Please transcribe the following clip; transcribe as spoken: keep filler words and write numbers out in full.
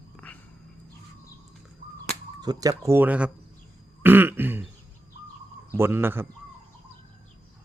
ชุดจับคู่นะครับ บนนะครับ